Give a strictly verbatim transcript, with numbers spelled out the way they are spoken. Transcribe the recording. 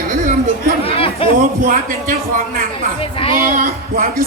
แล้วได้ลำลึกความหลัง โอ้ผัวเป็นเจ้าของหนังป่ะ บ่ ผัวอยู่